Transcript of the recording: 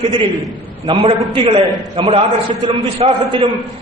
എതിരിൽ നമ്മുടെ കുട്ടികളെ നമ്മുടെ ആദർശത്തിലും വിശ്വാസത്തിലും.